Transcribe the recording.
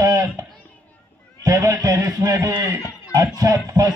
Table tennis में भी अच्छा फर्स्ट।